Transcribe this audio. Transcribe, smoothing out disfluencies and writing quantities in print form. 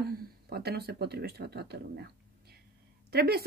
Poate nu se potrivește la toată lumea. Trebuie să